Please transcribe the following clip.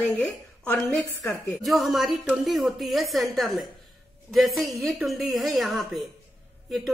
और मिक्स करके जो हमारी टुंडी होती है सेंटर में, जैसे ये टुंडी है यहाँ पे, ये।